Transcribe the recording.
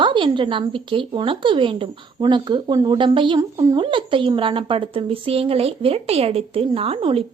என்ற நம்பிக்கை உனக்கு வேண்டும். உனக்கு உன் உடம்பையும் உன் உள்ளத்தையும் ரணப்படுத்தும் விஷயங்களை விரட்டை அடித்து நான் ஒழிப்பேன்.